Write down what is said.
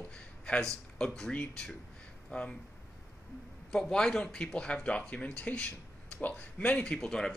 has agreed to. But why don't people have documentation? Well, many people don't have